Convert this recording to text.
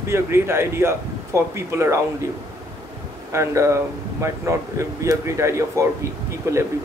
Be a great idea for people around you, and might not be a great idea for people everywhere.